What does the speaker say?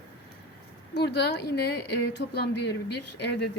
Burada yine toplam değeri 1 elde.